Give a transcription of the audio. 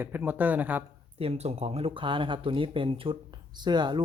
เพชรมอเตอร์นะครับ เตรียมส่งของให้ลูกค้านะครับ ตัวนี้เป็นชุดเสื้อลูก